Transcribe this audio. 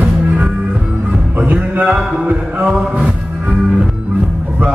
Oh, you knock me out.